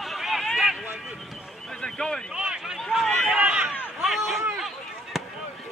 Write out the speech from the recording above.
Go, Eddie.